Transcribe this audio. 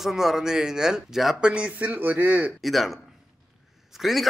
എന്ന് പറഞ്ഞു കഴിഞ്ഞാൽ ജാപ്പനീസിൽ ഒരു ഇതാണ്. സ്ക്രീനിൽ.